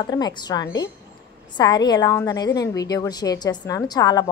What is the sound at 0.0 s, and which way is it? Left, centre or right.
A woman's voice, centre.